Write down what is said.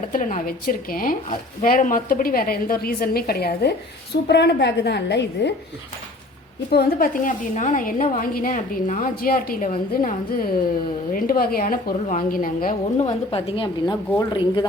இடத்துல நான் வச்சுருக்கேன். வேறு மற்றபடி வேறு எந்த ரீசனுமே கிடையாது. சூப்பரான பேக்கு தான் இல்லை இது. இப்போ வந்து பார்த்திங்க அப்படின்னா நான் என்ன வாங்கினேன் அப்படின்னா, ஜிஆர்டியில் வந்து நான் வந்து ரெண்டு வகையான பொருள் வாங்கினேங்க. ஒன்று வந்து பார்த்திங்க அப்படின்னா கோல்டு ரிங்கு தான்.